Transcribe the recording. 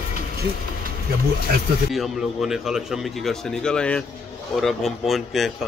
हम लोगों ने खाला शम्मी के घर से निकल आए हैं और अब हम पहुंच गए हैं।